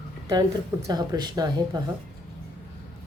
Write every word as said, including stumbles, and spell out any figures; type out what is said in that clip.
त्यानंतर पुढचा हा प्रश्न आहे पहा.